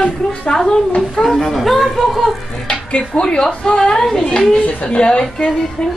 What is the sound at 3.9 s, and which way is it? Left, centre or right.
Speech, centre.